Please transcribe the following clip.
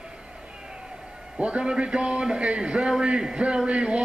We're going to be gone a very, very long.